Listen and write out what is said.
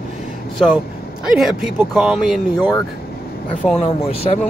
So I'd have people call me in New York. My phone number was 7.